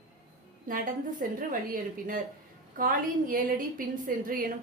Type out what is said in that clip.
நடந்து சென்று வழி அனுப்பினர். காலின் ஏழடி பின் சென்று எனும்.